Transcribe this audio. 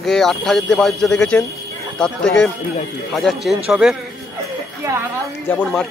আগে 8,000 দিয়ে বাজছে দেখেছেন, তার থেকে হাজার চেঞ্জ হবে। যেমন।